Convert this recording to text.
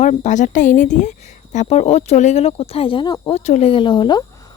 বাজারটা এনে দিয়ে তারপর ও চলে গেল কোথায় জানো? ও চলে গেল হলো।